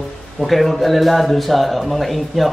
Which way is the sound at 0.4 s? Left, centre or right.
Centre.